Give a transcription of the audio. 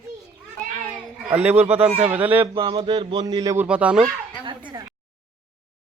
আর লেবুর পাতা আনতে হবে। তাহলে আমাদের বন্নি লেবুর পাতা আনুক।